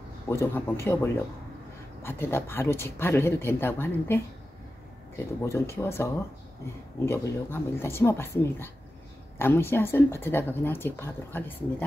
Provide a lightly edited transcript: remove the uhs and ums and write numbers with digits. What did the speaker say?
모종 한번 키워보려고. 밭에다 바로 직파를 해도 된다고 하는데 그래도 모종 키워서 옮겨보려고 한번 일단 심어봤습니다. 남은 씨앗은 밭에다가 그냥 직파하도록 하겠습니다.